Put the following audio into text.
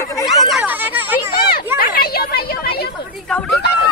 Kabaddi.